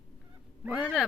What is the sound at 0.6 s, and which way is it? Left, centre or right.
Speech, centre.